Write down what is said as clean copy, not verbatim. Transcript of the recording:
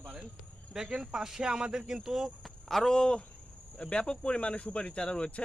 পারেন। দেখেন পাশে আমাদের কিন্তু আরো ব্যাপক পরিমাণে সুপারি চারা রয়েছে।